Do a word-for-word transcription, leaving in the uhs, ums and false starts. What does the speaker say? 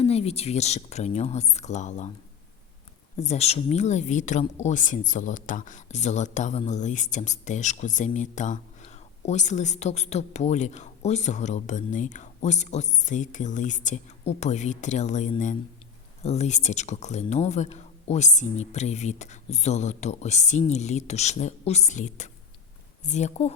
Навіть віршик про нього склала. Зашуміла вітром осінь золота, золотавим листям стежку заміта. Ось листок з тополі, ось горобини, ось осики листя у повітря лине. Листячко кленове, осіні привіт, золото осіннє літу шле услід. З якого